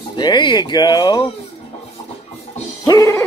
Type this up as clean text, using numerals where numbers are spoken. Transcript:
There you go.